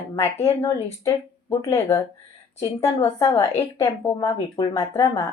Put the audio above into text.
માટિયેરનો listed bootlegger ચિંતન વસાવા એક ટેમ્પોમાં વિપુલ માત્રામાં.